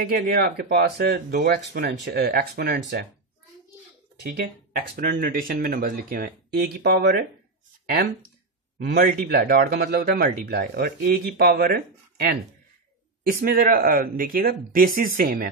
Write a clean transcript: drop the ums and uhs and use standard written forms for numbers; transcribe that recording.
कि अगर आपके पास दो एक्सपोनेंट्स हैं, ठीक है, एक्सपोनेंट नोटेशन में नंबर्स लिखे हुए हैं, ए की power m multiply, dot का मतलब होता है मल्टीप्लाई, और ए की पावर n। इसमें जरा देखिएगा बेसिस सेम है।